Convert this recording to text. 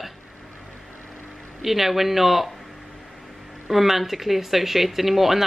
you know, we're not romantically associated anymore, and